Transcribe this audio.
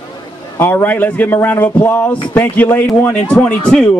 All right, let's give him a round of applause. Thank you, lady. 1 and 22.